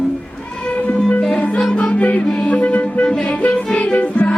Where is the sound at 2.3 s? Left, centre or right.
Left.